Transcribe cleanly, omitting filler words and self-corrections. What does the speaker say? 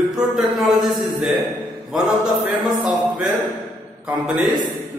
Wipro Technologies is one of the famous software companies.